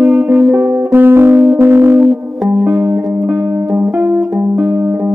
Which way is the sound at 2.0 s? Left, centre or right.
Right.